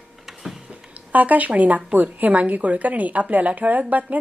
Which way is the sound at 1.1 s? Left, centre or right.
Right.